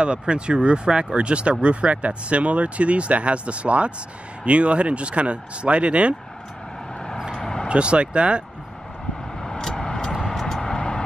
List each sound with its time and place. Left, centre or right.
0.0 s speech: right
7.6 s speech: right
9.4 s vehicle: centre
10.6 s vehicle: left